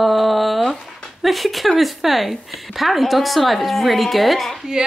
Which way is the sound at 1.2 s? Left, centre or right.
Centre.